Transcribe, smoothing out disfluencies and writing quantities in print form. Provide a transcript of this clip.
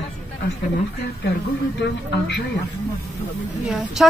Остановка торговый дом Ақжайық. Иә.